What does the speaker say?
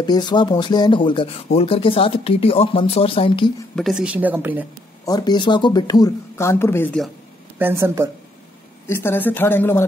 Peshwa, Bhosle and Holkar. Holkar के साथ treaty of Mandsaur sign की British east India company ने, और पेशवा को बिठूर कानपुर भेज दिया पेंशन पर। इस तरह से थर्ड एंग्लो।